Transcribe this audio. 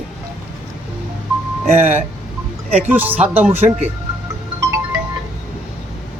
Accused Saddam হোসেনকে।